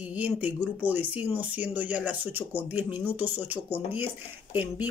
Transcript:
Siguiente grupo de signos, siendo ya las 8:10 minutos, 8:10 en vivo.